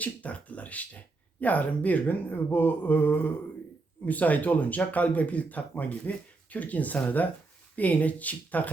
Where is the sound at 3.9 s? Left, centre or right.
Left.